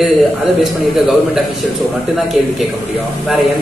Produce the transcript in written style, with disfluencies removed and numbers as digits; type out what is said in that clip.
அதை பேஸ் பண்ணியிருக்க கவர்மெண்ட் அஃபிஷியல்ஸோ மட்டும்தான் கேள்வி கேட்க முடியும். வேற எந்த